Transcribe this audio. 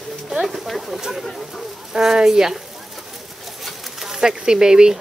I like sparkly shit. Yeah. Sexy baby.